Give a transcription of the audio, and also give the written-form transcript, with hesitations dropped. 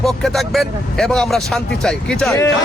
পক্ষে থাকবেন এবং আমরা শান্তি চাই। কি চাই?